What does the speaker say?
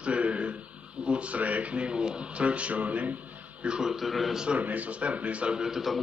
Godsräkning och truckkörning. Vi sköter sörjnings- och stämplingsarbetet av.